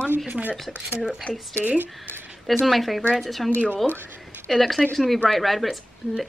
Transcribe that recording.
Because my lips look so pasty. This is one of my favorites. It's from Dior. It looks like it's gonna be bright red, but it's